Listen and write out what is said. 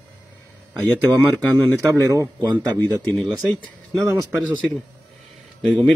Allá te va marcando en el tablero cuánta vida tiene el aceite. Nada más para eso sirve. Le digo, mira.